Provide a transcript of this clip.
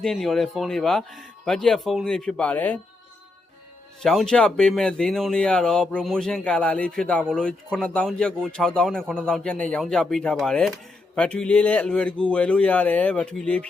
သင့်လျော်တဲ့ဖုန်းလေးပါ။ Budget ဖုန်းလေးဖြစ်ပါတယ်ရောင်းချပေးမဲ့ဈေးနှုန်းလေးကတော့ promotion ကာလလေးဖြစ်တာမို့လို့9000ကျပ်ကို6000နဲ့9000ကျပ်နဲ့ရောင်းချပေးထားပါတယ်။ဘက်ထရီလေးလည်းအလွယ်တကူဝယ်လို့ရတယ်ဘက်ထရီလေး။